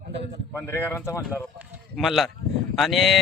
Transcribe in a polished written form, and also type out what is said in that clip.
पंधरेकरांचा मल्हार होता. मल्हार. आणि.